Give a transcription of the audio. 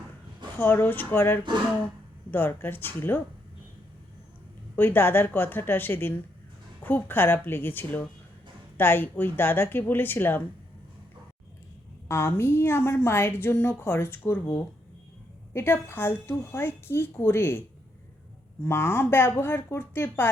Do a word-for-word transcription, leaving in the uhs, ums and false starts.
খরচ করার কোনো দরকার ছিল? ওই দাদার কথাটা সেদিন খুব খারাপ লেগেছিল। তাই ওই দাদাকে বলেছিলাম, আমি আমার মায়ের জন্য খরচ করব, এটা ফালতু হয় কি করে? মা ব্যবহার করতে পার।